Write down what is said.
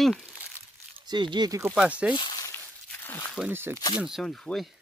Esses dias aqui que eu passei, acho que foi nesse aqui, não sei onde foi.